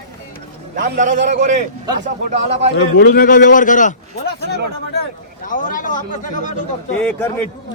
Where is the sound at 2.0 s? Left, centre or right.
Right.